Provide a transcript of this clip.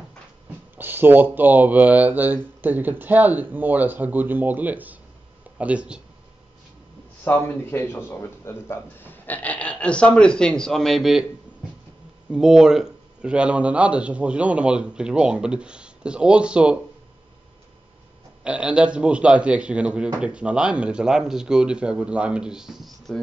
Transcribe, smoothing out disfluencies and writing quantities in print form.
sort of that you can tell more or less how good your model is. At least some indications of it that is bad. And some of these things are maybe more relevant than others. Of course, you don't want the model to be completely wrong, but there's also, and that's the most likely actually you can look at prediction alignment. If the alignment is good, if you have good alignment, it's